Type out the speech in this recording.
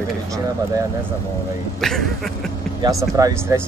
Veličinama da ja ne znam, ovaj, ja sam pravi srećnik.